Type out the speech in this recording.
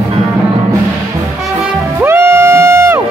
Woo!